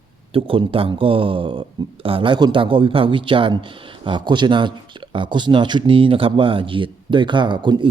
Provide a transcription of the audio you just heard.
ทุกคนต่างก็ หลายคนต่างก็วิพากษ์วิจารณ์ โฆษณาชุดนี้นะครับว่าเหยียดด้อยค่าคนอื่น